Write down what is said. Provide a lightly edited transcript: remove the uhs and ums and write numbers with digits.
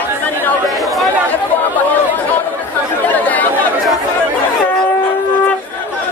Money now there. Everyone, but all over the country.